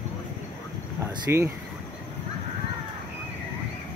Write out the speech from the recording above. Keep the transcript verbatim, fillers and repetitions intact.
Así.